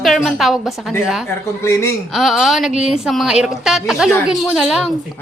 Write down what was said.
Perman tawag ba sa kanila? Hindi, aircon cleaning. Oo, naglilinis ng mga aircon. Tagalogin mo na lang.